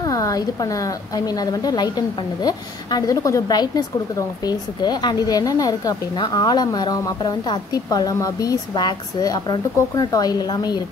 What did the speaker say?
இது பண்ண, ஐ மீன் அது வந்துட்டு லைட்டன் பண்ணுது. அண்ட் இது வந்து கொஞ்சம் பிரைட்னஸ் கொடுக்குது உங்கள் ஃபேஸுக்கு. அண்ட் இது என்னென்ன இருக்குது அப்படின்னா ஆலமரம், அப்புறம் வந்துட்டு அத்திப்பழம், பீஸ் வேக்ஸு, அப்புறம் வந்துட்டு கோகோனட் ஆயில் எல்லாமே இருக்குது.